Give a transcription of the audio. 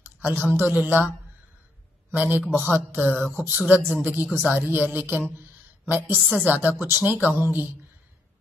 अल्हम्दुलिल्लाह मैंने एक बहुत खूबसूरत ज़िंदगी गुजारी है, लेकिन मैं इससे ज़्यादा कुछ नहीं कहूँगी।